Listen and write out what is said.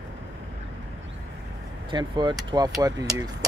10 foot, 12 foot, you